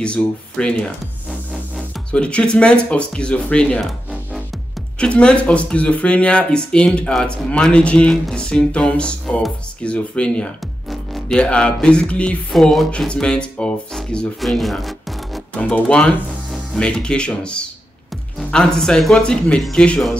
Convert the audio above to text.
Schizophrenia. So the treatment of schizophrenia. Treatment of schizophrenia is aimed at managing the symptoms of schizophrenia. There are basically four treatments of schizophrenia. Number one, medications. Antipsychotic medications.